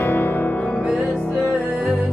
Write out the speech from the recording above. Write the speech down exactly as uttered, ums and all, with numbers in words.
The message.